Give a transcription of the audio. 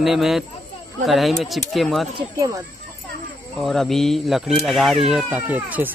में कढ़ाई में चिपके मत। चिपके मत। और अभी लकड़ी लगा रही है ताकि अच्छे से।